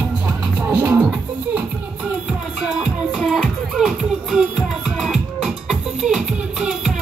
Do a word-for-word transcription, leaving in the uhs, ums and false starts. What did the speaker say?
Anti-T T T pressure, pressure, anti-T T T pressure, anti-T T T.